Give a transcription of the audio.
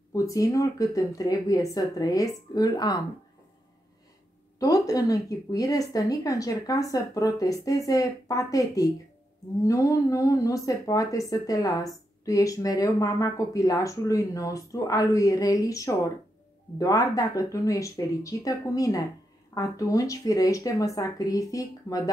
Puținul cât îmi trebuie să trăiesc, îl am. Tot în închipuire, Stănică încerca să protesteze patetic. Nu, nu, nu se poate să te las. Tu ești mereu mama copilașului nostru, a lui Relișor. Doar dacă tu nu ești fericită cu mine. Atunci, firește, mă sacrific, mă dau.